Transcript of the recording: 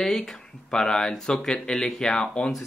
Lake para el socket LGA 11.